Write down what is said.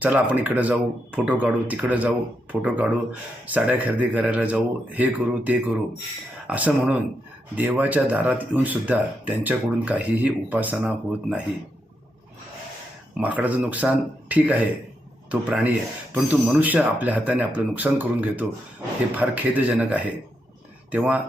चला आपण इकडं जाऊ, फोटो काढू, तिकडं जाऊ, फोटो काढू, साड्या खरेदी करायला जाऊ, हे करू, ते करू, असं म्हणून देवाच्या दारात येऊनसुद्धा त्यांच्याकडून काहीही उपासना होत नाही. माकडाचं नुकसान ठीक आहे, तो प्राणी आहे, परंतु मनुष्य आपल्या हाताने आपलं नुकसान करून घेतो, हे फार खेदजनक आहे. तेव्हा.